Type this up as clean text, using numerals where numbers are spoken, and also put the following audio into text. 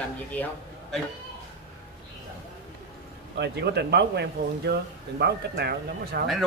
Làm việc gì không? Rồi chị có trình báo công an phường chưa? Trình báo cách nào, nắm sao?